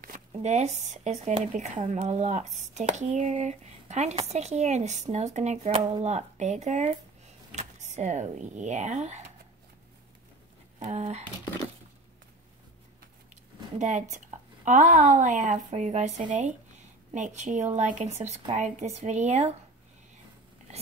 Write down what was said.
This is going to become a lot stickier, kind of stickier, and the snow's going to grow a lot bigger. So, yeah. That's all I have for you guys today. Make sure you like and subscribe this video.